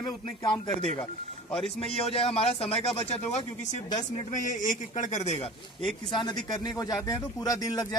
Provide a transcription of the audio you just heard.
में उतने काम कर देगा। और इसमें ये हो जाएगा, हमारा समय का बचत होगा, क्योंकि सिर्फ 10 मिनट में ये 1 एकड़ कर देगा। एक किसान यदि करने को जाते हैं तो पूरा दिन लग जाएगा।